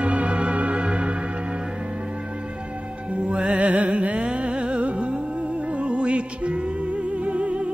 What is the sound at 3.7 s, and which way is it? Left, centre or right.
Music, right.